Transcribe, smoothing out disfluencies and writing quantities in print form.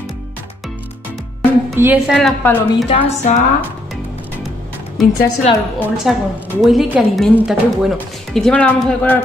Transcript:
Empiezan las palomitas a hincharse la bolsa con huele que alimenta, qué bueno. Y encima la vamos a decorar.